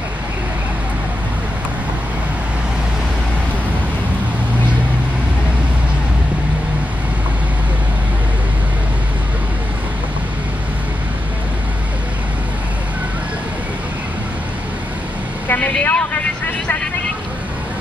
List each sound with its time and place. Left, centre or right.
15.5 s vehicle: centre